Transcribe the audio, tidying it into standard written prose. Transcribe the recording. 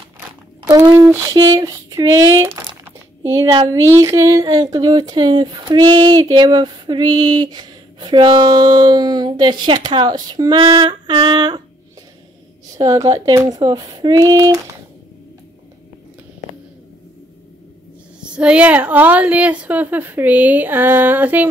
Orange sheep straight. These are vegan and gluten free. They were free from the Checkout Smart app. So I got them for free. So yeah, all this were for free. I think